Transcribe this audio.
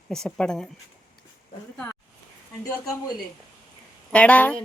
വിശപ്പടങ്ങാൻ. എടാ.